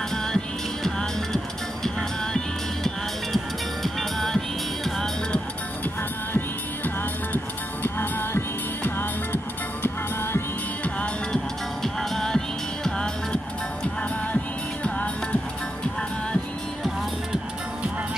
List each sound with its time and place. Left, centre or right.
0.1 s music: centre
7.8 s music: left
10.8 s music: left
11.8 s music: centre
14.3 s music: left